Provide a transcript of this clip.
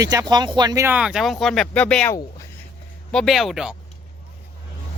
จับของควรพี่น้องจับของควรแบบเบลๆบ่เบลดอก